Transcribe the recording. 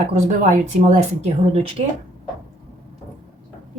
Так, розбиваю ці малесенькі грудочки.